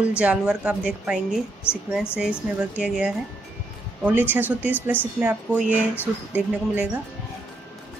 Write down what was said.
जाल वर्क आप देख पाएंगे, सीक्वेंस से इसमें वर्क किया गया है। Only 630 plus ship में आपको ये सूट देखने को मिलेगा।